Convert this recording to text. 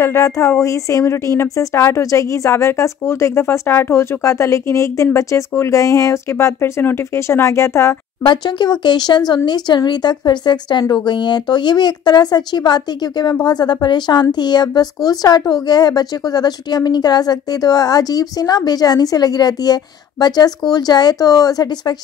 चल रहा था वही सेम रूटीन अब से स्टार्ट हो जाएगी। ज़ाविर का स्कूल तो एक दफ़ा स्टार्ट हो चुका था, लेकिन एक दिन बच्चे स्कूल गए हैं, उसके बाद फिर से नोटिफिकेशन आ गया था बच्चों की वोकेशंस 19 जनवरी तक फिर से एक्सटेंड हो गई हैं। तो ये भी एक तरह से अच्छी बात थी क्योंकि मैं बहुत ज़्यादा परेशान थी। अब स्कूल स्टार्ट हो गया है, बच्चे को ज़्यादा छुट्टियां भी नहीं करा सकते, तो अजीब सी ना बेचैनी से लगी रहती है। बच्चा स्कूल जाए तो सेटिस्फेक्शन।